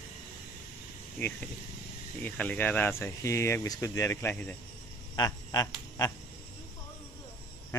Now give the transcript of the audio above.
ই শালিকা এটা আছে, সি এক বিস্কুট দিয়া দেখিলে আহি যায়। আহ আহ আহ।